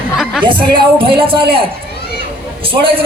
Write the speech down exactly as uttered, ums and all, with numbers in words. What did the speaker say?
या सगळ्या आऊट व्हायला चाल्यात, सोडायचं.